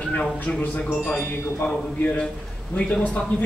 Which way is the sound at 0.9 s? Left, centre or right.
Centre.